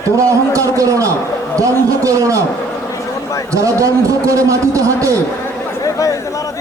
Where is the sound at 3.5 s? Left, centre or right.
Right.